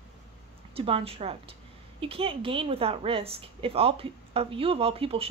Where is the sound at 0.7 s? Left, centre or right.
Right.